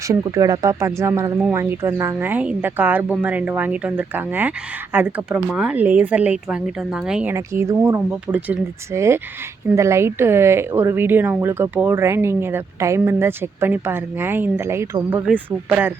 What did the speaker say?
குட்டியோட அப்பா பஞ்சாமிரதமும் வாங்கிட்டு வந்தாங்க. இந்த கார் பொம்மை ரெண்டு வாங்கிட்டு வந்திருக்காங்க. அதுக்கப்புறமா லேசர் லைட் வாங்கிட்டு வந்தாங்க. எனக்கு இதுவும் ரொம்ப பிடிச்சிருந்துச்சு. இந்த லைட்டு ஒரு வீடியோ நான் உங்களுக்கு போடுறேன், நீங்கள் இதை டைம் இருந்தால் செக் பண்ணி பாருங்கள். இந்த லைட் ரொம்பவே சூப்பராக இருக்குது.